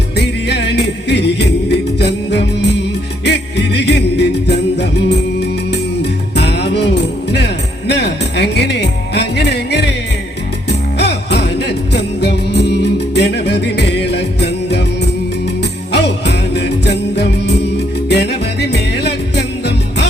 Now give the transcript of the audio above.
തിരിയാനി തിരികിന്തി ചന്തം, ഇത്തിരികിന്തി ചന്തം. ആവോ ന ന അങ്ങനെ അങ്ങനെ അങ്ങനെ. ആനച്ചന്തം ഗണപതി മേളച്ചന്തം, ഔ ആനച്ചന്തം ഗണപതി മേളച്ചന്തം.